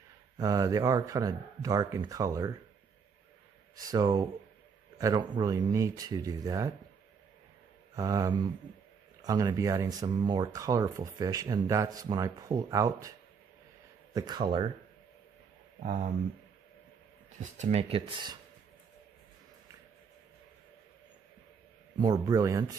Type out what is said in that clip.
They are kind of dark in color, so I don't really need to do that. I'm going to be adding some more colorful fish, and that's when I pull out the color, just to make it more brilliant.